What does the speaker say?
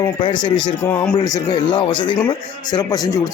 Fire service இருக்கும், ambulance இருக்கும், எல்லா வசதிகளுமே சிறப்பாக செஞ்சு கொடுத்து.